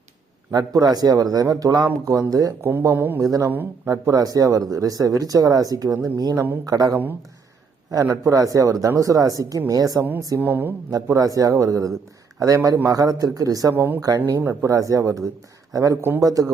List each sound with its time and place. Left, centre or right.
0.5 s speech: right
2.9 s speech: right
3.2 s speech: right
8.0 s speech: right
10.4 s speech: right
10.9 s speech: right
13.7 s speech: right
16.0 s speech: right